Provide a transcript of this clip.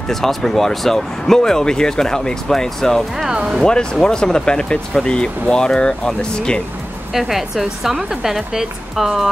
This hot spring water. So Moe over here is going to help me explain. So what are some of the benefits for the water on the skin? Okay, so some of the benefits are